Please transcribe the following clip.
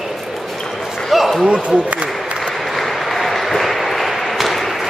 Gut, Wookie.